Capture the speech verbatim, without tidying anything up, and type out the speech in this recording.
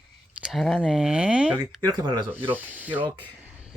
잘하네. 여기 이렇게 발라줘. 이렇게, 이렇게.